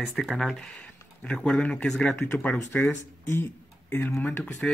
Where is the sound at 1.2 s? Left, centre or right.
Centre.